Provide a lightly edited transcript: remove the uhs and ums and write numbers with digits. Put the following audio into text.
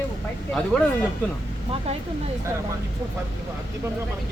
అది కూడా నేను చెప్తున్నా. మాకైతున్నాయి ఇక్కడ. ఇప్పుడు అంతిమంగా మనకి.